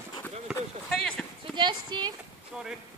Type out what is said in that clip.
Hej, jestem! 30. Sorry.